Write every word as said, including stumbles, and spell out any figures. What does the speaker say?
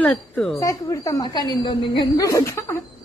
ಹತ್ತು. ಸಾಕು ಬಿಡ್ತಮ್ಮ. ಅಕ್ಕ, ನಿಂದೊಂದು ಹಿಂಗೆ ಅನ್ಬೇಡ.